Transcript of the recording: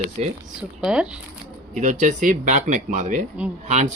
Super. ఇది వచ్చేసి back neck Madhavi. Hands.